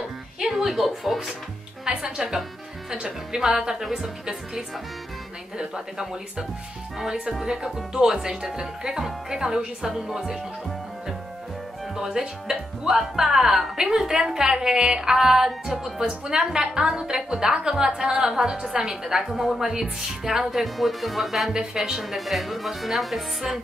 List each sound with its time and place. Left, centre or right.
0.4 s speech: centre
1.9 s speech: centre
7.4 s speech: centre
12.0 s speech: centre